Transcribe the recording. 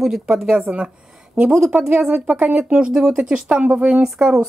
Будет подвязано. Не буду подвязывать, пока нет нужды, вот эти штамбовые низкорослые.